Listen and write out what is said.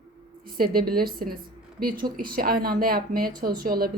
hissedebilirsiniz. Birçok işi aynı anda yapmaya çalışıyor olabilirsiniz.